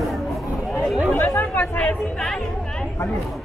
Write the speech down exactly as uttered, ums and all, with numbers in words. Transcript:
Mas vai sair assim, vai?